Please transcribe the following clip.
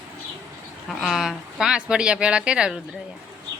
હા, પાંચ પડિયા પેલા કર્યા રુદ્રએ.